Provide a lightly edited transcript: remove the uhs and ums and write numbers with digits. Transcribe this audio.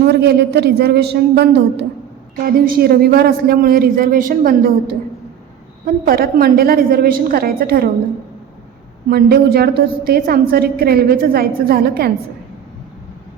वर गेले तर रिझर्वेशन बंद होतं. त्या दिवशी रविवार असल्यामुळे रिझर्वेशन बंद होतं. पण परत मंडेला रिझर्वेशन करायचं ठरवलं. मंडे उजाडतोच तेच आमचं रेल्वेचं जायचं झालं कॅन्सल.